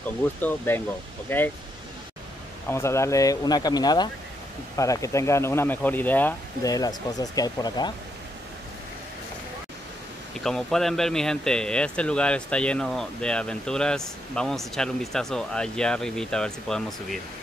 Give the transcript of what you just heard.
Con gusto vengo, ¿ok? Vamos a darle una caminada para que tengan una mejor idea de las cosas que hay por acá. Y como pueden ver, mi gente, este lugar está lleno de aventuras. Vamos a echarle un vistazo allá arribita a ver si podemos subir.